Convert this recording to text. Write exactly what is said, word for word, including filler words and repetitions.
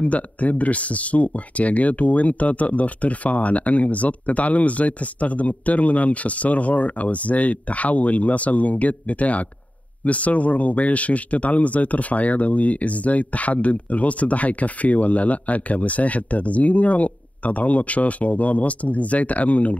تبدا تدرس السوق واحتياجاته وانت تقدر ترفع على انهي بالظبط. تتعلم إزاي تستخدم ال terminal في ال server، أو إزاي تحول مثلا من Git بتاعك لل server مباشر. تتعلم إزاي ترفع يدوي، إزاي تحدد ال host ده هيكفي ولا لا كمساحه تخزين، يعني تتعمق شوية في موضوع ال hosting، إزاي تامن.